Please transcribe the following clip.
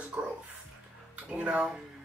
Growth, you know?